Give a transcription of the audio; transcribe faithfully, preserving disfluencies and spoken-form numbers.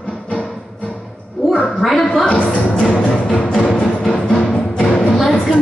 Or right up close. Let's come.